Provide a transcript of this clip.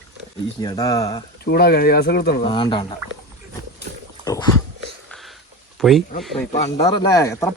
എടാ. ചൂടാക്കാൻ ഗ്യാസ് കൊടുത്തോ. വേണ്ട വേണ്ട. പോയി. പണ്ടാറല്ലേ എത്ര.